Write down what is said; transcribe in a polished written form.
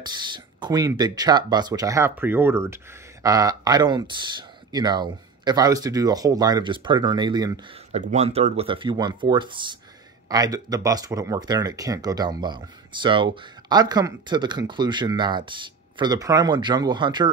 Queen Big Chat bust, which I have pre-ordered, I don't, you know, if I was to do a whole line of just Predator and Alien, like 1/3 with a few 1/4ths, the bust wouldn't work there and it can't go down low. So I've come to the conclusion that for the Prime 1 Jungle Hunter,